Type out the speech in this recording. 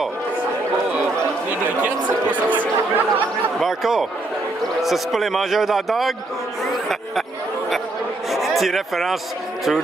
Les briquettes, c'est pas sorti. Marco, ça c'est pour les mangeurs de hot dog? Petite référence.